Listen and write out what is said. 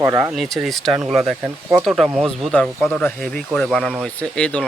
করা, নিচের স্ট্যান্ডগুলো দেখেন কতটা মজবুত আর কতটা হেভি করে বানানো হয়েছে এই দোলনা।